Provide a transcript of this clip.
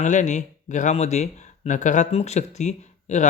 टांगल्याने घरामध्ये नकारात्मक शक्ती.